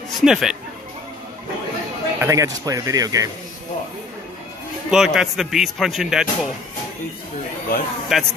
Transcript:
Sniff it. I think I just played a video game. Look, that's the Beast punching Deadpool. What? That's